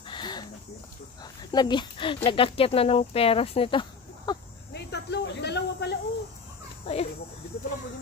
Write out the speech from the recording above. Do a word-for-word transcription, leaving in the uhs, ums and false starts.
Nag, nag-akyat na ng peras nito. May tatlo, dalawa pala oh. Ay. Dito pala pwede.